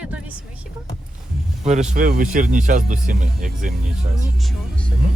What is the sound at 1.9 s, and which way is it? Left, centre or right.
Speech, right.